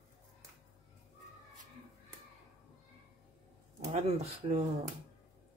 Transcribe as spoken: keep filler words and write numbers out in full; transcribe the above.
وغادي ندخلو.